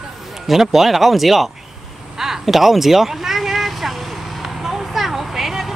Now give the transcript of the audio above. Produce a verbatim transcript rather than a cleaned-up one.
Giờ nó bỏ này đã có gì rồi? Nó đã có gì rồi?